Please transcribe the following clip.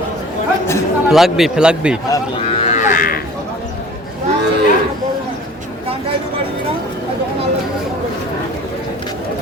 ফ্লেকভি, ফ্লেকভি।